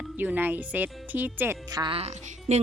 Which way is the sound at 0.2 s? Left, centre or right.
Right.